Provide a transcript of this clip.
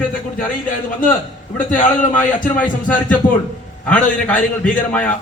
കുറിച്ച് അറിയില്ലായിരുന്നു. വന്ന് ഇവിടുത്തെ ആളുകളുമായി അച്ഛനുമായി സംസാരിച്ചപ്പോൾ ആണ് ഇതിന്റെ കാര്യങ്ങൾ ഭീകരമായ.